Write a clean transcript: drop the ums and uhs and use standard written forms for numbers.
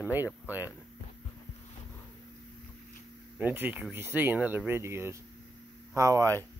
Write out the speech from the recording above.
Tomato plant. Which you see in other videos how I